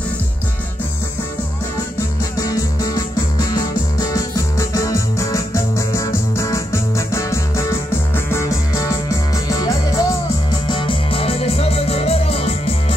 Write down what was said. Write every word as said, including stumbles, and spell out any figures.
Y ya llegó, para el estado de Guerrero.